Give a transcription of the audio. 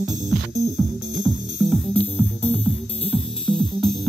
(no speech)